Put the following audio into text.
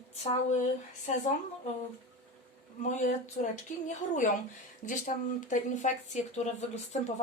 Cały sezon moje córeczki nie chorują. Gdzieś tam te infekcje, które występowały.